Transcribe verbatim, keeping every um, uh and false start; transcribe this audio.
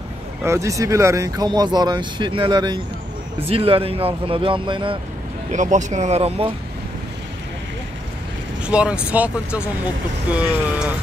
J C B'laring, Kamazlaring, shitnalaring, zillaring narxini bu yoqda yana yana boshqa nalar ham bor. Shularning soatincha so'm bo'lib turibdi.